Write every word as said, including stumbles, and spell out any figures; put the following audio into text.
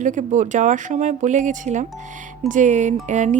যাওয়ার সময় বলে গেছিলাম যে।